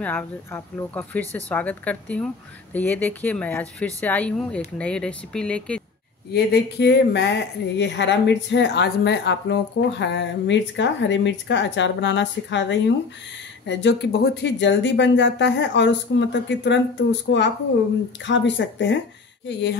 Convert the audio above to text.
में आप लोगों का फिर से स्वागत करती हूँ। तो ये देखिए, मैं आज फिर से आई हूँ एक नई रेसिपी लेके। ये देखिए, मैं ये हरा मिर्च है। आज मैं आप लोगों को हरे मिर्च का अचार बनाना सिखा रही हूँ, जो कि बहुत ही जल्दी बन जाता है और उसको मतलब कि तुरंत उसको आप खा भी सकते हैं। ये।